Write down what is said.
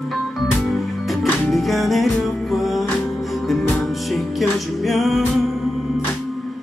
가끔 비가 내려와 내 맘 씻겨주면.